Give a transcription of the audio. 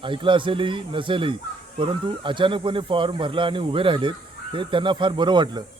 ऐकलं असेलही नसेलही, परंतु अचानकपणे फॉर्म भरला आणि उभे राहिलेत, हे त्यांना फार बरं वाटलं.